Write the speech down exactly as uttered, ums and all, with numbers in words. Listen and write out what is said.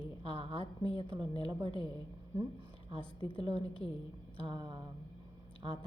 ఆ ఆత్మీయతలో నిలబడే ఆ స్థితిలోనికి ఆ.